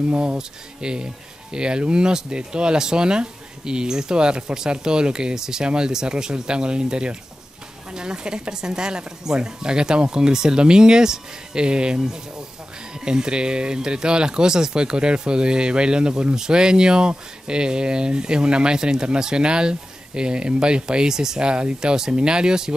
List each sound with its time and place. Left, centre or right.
0.1 s speech: right